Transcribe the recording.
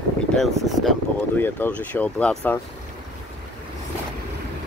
I ten system powoduje to, że się obraca.